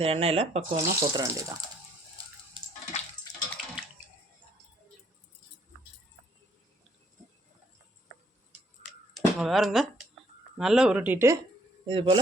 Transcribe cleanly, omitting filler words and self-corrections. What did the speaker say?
எண்ணெயில் பக்குவமாக போட்டுற வேண்டியதுதான். பாருங்க, நல்லா உருட்டிட்டு இது போல்.